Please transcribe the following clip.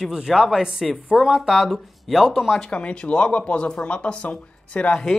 Já vai ser formatado e automaticamente logo após a formatação será